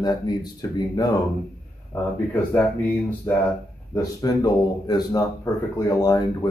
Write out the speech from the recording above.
That needs to be known because that means that the spindle is not perfectly aligned with.